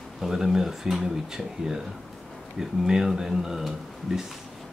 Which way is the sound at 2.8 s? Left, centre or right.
Centre.